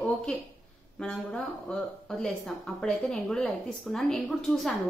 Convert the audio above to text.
Okay మనం కూడా వదిలేస్తాం. అప్పుడైతే నేను కూడా లైట్ తీసుకున్నాను, నేను కూడా చూశాను.